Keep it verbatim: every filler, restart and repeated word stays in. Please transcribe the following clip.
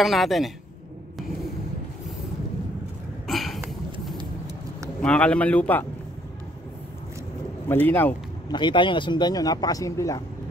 Lang natin eh. Mga kalaman lupa. Malinaw. Nakita nyo, nasundan nyo. Napakasimple lang.